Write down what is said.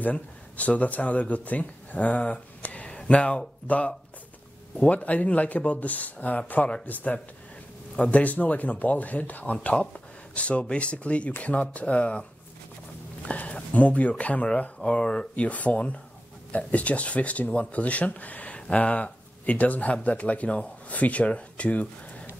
So that's another good thing. Now, what I didn't like about this product is that there is no like ball head on top. So basically you cannot move your camera or your phone. It's just fixed in one position. It doesn't have that like feature to